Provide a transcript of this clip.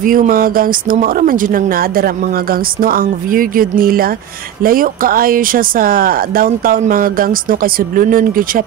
View, mga gangs, no. Maura man jud nang naadara, mga gangs, no. Ang view gyud nila, layo kaayo siya sa downtown, mga gangs, no, kay sudlonon gyud siya.